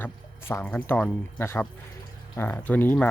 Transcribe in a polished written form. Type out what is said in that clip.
ครับ3ขั้นตอนนะครับ ตัวนี้มา